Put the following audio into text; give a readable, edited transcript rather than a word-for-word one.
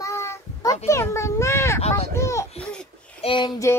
Bati man na. Ah, Bati. MJ.